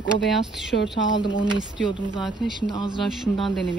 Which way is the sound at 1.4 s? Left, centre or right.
Centre.